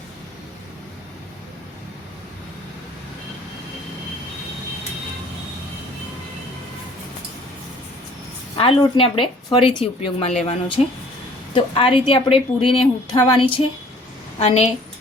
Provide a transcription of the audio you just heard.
આ લોટને આપણે ફરીથી ઉપયોગમાં લેવાનો છે. તો આ રીતે આપણે પૂરીને ઉઠાવવાની છે અને